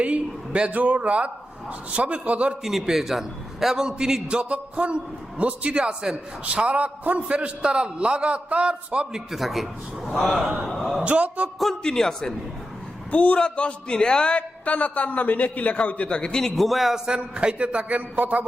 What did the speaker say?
এই বেজোড় রাত শবে কদর তিনি পেয়ে যান এবং তিনি যতক্ষণ মসজিদে আসেন সারাক্ষণ ফেরেশতারা লাগাতার সব লিখতে থাকে। যতক্ষণ তিনি আসেন পুরা 10 দিন একটানা তার নামে নেকি লেখা হইতে থাকে। তিনি ঘুমায় আসেন, খাইতে থাকেন, কথা।